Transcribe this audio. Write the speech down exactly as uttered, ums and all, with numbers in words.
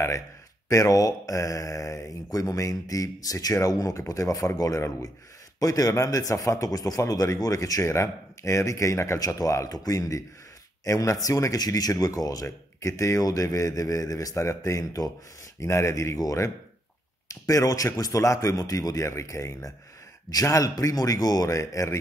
Però eh, in quei momenti se c'era uno che poteva far gol era lui. Poi Theo Hernandez ha fatto questo fallo da rigore che c'era e Harry Kane ha calciato alto, quindi è un'azione che ci dice due cose, che Theo deve, deve, deve stare attento in area di rigore, però c'è questo lato emotivo di Harry Kane. Già al primo rigore Harry